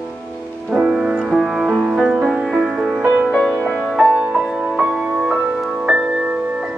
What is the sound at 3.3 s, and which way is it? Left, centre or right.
Music, centre.